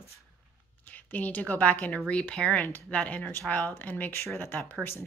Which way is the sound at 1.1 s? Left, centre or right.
Left.